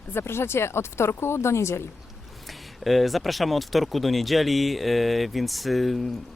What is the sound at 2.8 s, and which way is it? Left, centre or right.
Speech, centre.